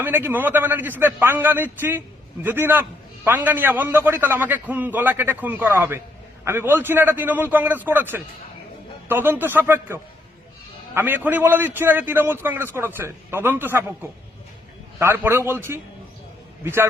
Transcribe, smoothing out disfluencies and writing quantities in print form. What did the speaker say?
আমি নাকি মমতা ব্যানার্জির সাথে পাঙ্গা নিচ্ছি, যদি না পাঙ্গা নিয়ে বন্ধ করি তাহলে আমাকে খুন, গলা কেটে খুন করা হবে। আমি বলছি না এটা তৃণমূল কংগ্রেস করেছে, তদন্ত সাপেক্ষ। আমি এখনই বলে দিচ্ছি না যে তৃণমূল কংগ্রেস করেছে, তদন্ত সাপেক্ষ। তারপরেও বলছি বিচার।